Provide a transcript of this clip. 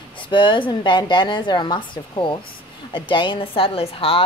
Spurs and bandanas are a must, of course. A day in the saddle is hard.